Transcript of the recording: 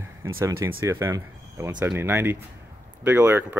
and 17 CFM at 170 and 90. Big old air compressor.